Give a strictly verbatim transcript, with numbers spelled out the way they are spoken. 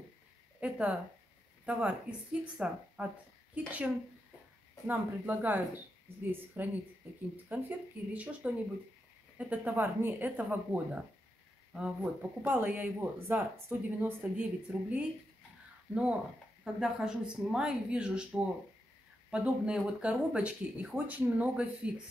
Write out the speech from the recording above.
Это товар из Фикса от Kitchen. Нам предлагают здесь хранить какие-нибудь конфетки или еще что-нибудь. Это товар не этого года. Вот, покупала я его за сто девяносто девять рублей. Но когда хожу, снимаю, вижу, что подобные вот коробочки, их очень много в Фиксе.